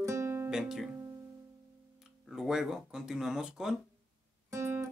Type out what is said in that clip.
21. Luego continuamos con.